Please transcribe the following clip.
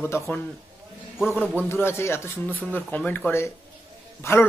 তখন কোনো কোনো বন্ধুরা আছে এত সুন্দর সুন্দর কমেন্ট করে, ভালো।